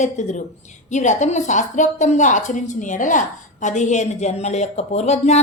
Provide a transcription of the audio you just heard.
ఎత్తుదురు. ఈ వ్రతమును శాస్త్రోక్తంగా ఆచరించిన ఎడల 15 జన్మల యొక్క పూర్వజ్ఞానం.